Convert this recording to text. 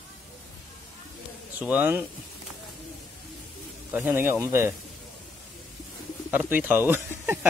Chuan tah hian enge awm ve? Artui tho.